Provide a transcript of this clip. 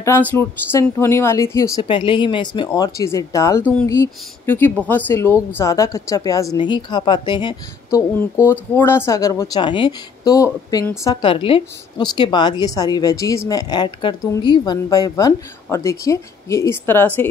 Translucent होने वाली थी, उससे पहले ही मैं इसमें और चीज़ें डाल दूँगी, क्योंकि बहुत से लोग ज़्यादा कच्चा प्याज नहीं खा पाते हैं, तो उनको थोड़ा सा अगर वो चाहें तो पिंक सा कर लें। उसके बाद ये सारी वेजीज़ मैं ऐड कर दूँगी one by one. और देखिए ये इस तरह से।